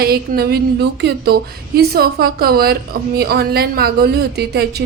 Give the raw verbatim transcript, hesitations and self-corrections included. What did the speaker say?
एक नवीन लुक येतो. ही sofa cover मी online मागवली होती, त्याची.